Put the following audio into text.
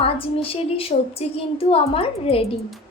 পাঁচ মিশেলি সবজি কিন্তু আমার রেডি।